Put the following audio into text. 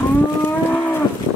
(no speech)